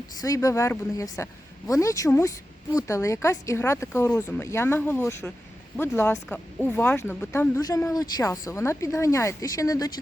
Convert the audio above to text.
Свої Bewerbungen, все. Вони чомусь путали, якась ігра такого розуму. Я наголошую, будь ласка, уважно, бо там дуже мало часу, вона підганяє, ти ще не дочитав.